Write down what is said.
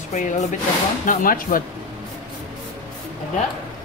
Spray a little bit of one, not much, but like that.